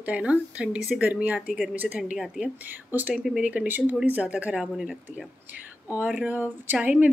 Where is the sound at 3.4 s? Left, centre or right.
Right.